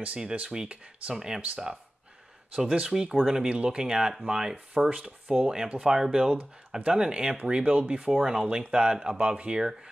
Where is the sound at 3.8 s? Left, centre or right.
Centre.